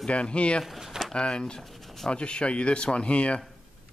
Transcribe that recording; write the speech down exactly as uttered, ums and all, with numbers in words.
Down here, and I'll just show you this one here.